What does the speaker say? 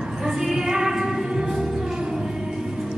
'Cause the afternoon's.